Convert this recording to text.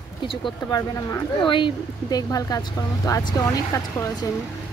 কিছু করতে পারবে না মা, তো ওই দেখভাল কাজকর্ম। তো আজকে অনেক কাজ করেছি আমি।